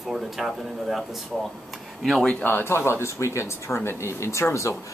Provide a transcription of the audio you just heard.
Forward to tapping into that this fall. You know, we talk about this weekend's tournament in terms of